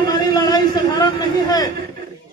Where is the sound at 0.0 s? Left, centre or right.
Centre.